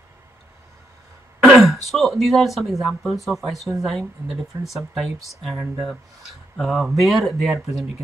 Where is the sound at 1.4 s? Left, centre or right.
Centre.